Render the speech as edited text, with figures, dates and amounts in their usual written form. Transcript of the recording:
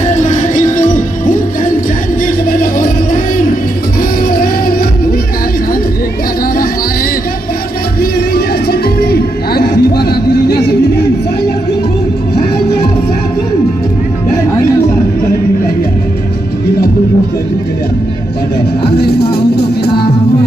Arema itu bukan janji kepada orang lain. Arema Bukan janji kepada orang lain, kepada dirinya sendiri. Janji pada dirinya sendiri. Saya dukung hanya satu, dan itulah janji kalian. Kita tunggu janji kalian pada Arema untuk kita semua.